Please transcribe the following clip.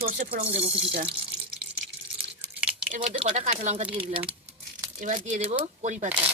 সর্ষে ফোড়ন দেবো কিছুটা। এর মধ্যে কটা কাঁচা লঙ্কা দিয়ে দিলাম। এবার দিয়ে দেবো কড়ি পাতা।